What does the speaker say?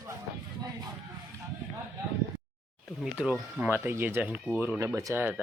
તો મિત્રો, માતાજીએ જઈને કુંવરોને બચાવ્યા હતા.